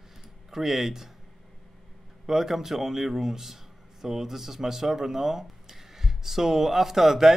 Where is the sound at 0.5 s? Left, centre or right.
Centre.